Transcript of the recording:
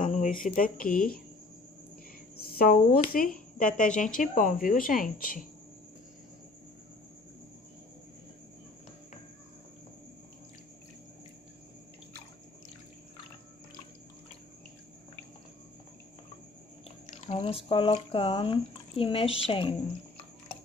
Esse daqui. Só use detergente bom, viu, gente? Vamos colocando e mexendo.